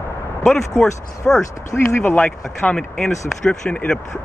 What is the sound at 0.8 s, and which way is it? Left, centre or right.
Speech, centre.